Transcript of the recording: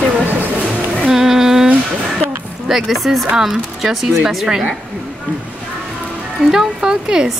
Look, this is Josie's best friend. Don't focus.